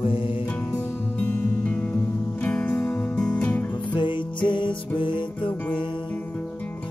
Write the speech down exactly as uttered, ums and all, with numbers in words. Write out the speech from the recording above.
My fate is with the wind.